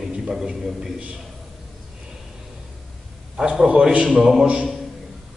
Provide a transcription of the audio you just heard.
Παγκοσμιοποίηση. Ας προχωρήσουμε όμως.